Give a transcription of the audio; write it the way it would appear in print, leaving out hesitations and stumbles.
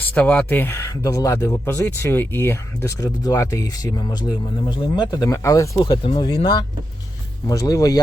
Ставати до влади в опозицію і дискредитувати її всіми можливими і неможливими методами. Але слухайте, ну війна, можливо, я.